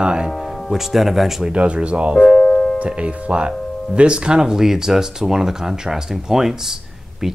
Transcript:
Which then eventually does resolve to A flat. This kind of leads us to one of the contrasting points.